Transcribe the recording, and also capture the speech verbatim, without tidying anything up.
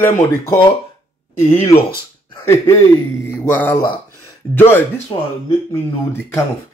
Lemon they call in-laws. Hey, hey, wahala. Joy, this one make me know the kind of.